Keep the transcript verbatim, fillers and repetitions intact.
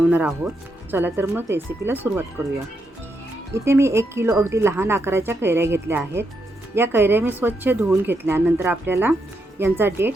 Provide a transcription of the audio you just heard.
बनवणार आहोत. चला तर मग रेसिपीला सुरुवात करूया. इथे मी एक किलो अगदी लहान आकाराच्या कैऱ्या घेतल्या आहेत. या कैऱ्या मी स्वच्छ धुवून घेतल्यानंतर आपल्याला यांचा देठ.